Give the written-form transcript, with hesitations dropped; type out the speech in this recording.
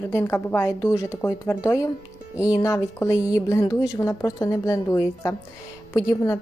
Грудинка буває дуже такою твердою, і навіть коли її блендуєш, вона просто не блендується. Подібна.